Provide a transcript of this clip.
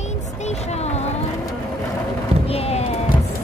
Train station. Yes.